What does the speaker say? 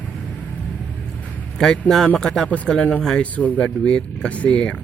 Kahit na makatapos ka lang ng high school graduate kasi.